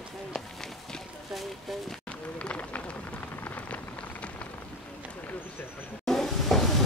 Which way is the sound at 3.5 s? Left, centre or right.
Left.